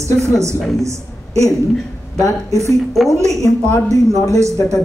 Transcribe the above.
Difference lies in that if we only impart the knowledge that are